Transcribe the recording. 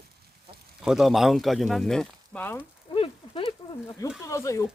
거기다 마흔까지 넣네. 마음? 욕도 넣어서 욕.